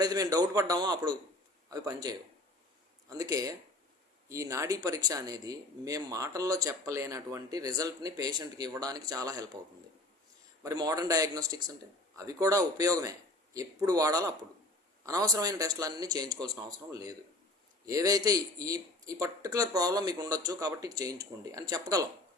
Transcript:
ఎప్పుడైతే మేము డౌట్ పడ్డామో అప్పుడు అవి పనిచేయవు. అందుకే ఈ నాడీ పరీక్ష అనేది మేము మాటల్లో చెప్పలేనటువంటి రిజల్ట్ని పేషెంట్కి ఇవ్వడానికి చాలా హెల్ప్ అవుతుంది. మరి మోడర్న్ డయాగ్నోస్టిక్స్ అంటే అవి కూడా ఉపయోగమే, ఎప్పుడు వాడాలో అప్పుడు. అనవసరమైన టెస్టులన్నీ చేయించుకోవాల్సిన అవసరం లేదు. ఏవైతే ఈ పర్టికులర్ ప్రాబ్లం మీకు ఉండొచ్చు కాబట్టి చేయించుకోండి అని చెప్పగలం.